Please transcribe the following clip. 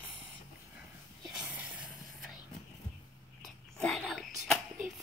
Yes. Take that out.